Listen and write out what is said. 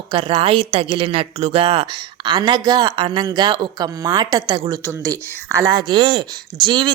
ఒక రాయి తగిలినట్లుగా అనగా అనంగా ఒక మాట తగులుతుంది. అలాగే.